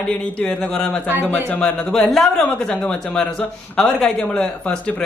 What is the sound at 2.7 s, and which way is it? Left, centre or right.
Speech, left.